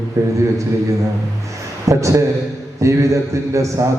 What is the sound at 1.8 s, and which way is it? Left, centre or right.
A man's voice, right.